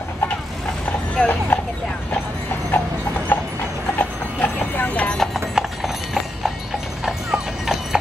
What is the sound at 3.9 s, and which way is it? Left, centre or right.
Clip-clop, left.